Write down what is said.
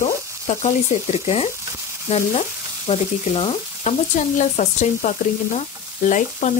தக்காளி சேர்த்துருக்கேன். நல்லா வதக்கிக்கலாம். நம்ம சேனலை ஃபஸ்ட் டைம் பார்க்குறீங்கன்னா லைக் பண்ணுங்க.